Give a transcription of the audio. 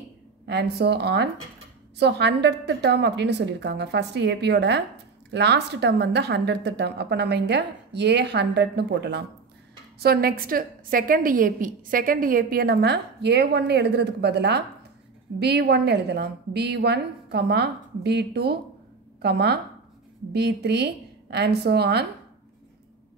And so on. So 100th term அப்படின்னு சொல்லியிருக்காங்க. First ஏபியோட last term வந்து 100th term. அப்போ நம்ம இங்கே ஏ 100ன்னு போடலாம். So next second AP. Second ஏபியை நம்ம ஏ1 எழுதுறதுக்கு பதிலாக பி1 எழுதலாம். B1 comma B2 comma B3 and so on.